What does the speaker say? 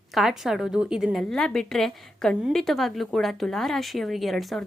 Cards ಆಡೋದು, ಇದನ್ನೆಲ್ಲ ಬಿಟ್ಟರೆ ಖಂಡಿತವಾಗ್ಲೂ ಕೂಡ ತುಲಾರಾಶಿಯವರಿಗೆ 2000.